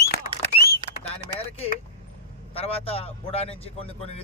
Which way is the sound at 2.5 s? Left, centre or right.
Left.